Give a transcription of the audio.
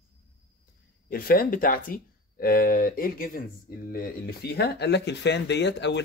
ال fan بتاعتي إيه ال givens اللي فيها؟ قال لك ال fan ديت أول.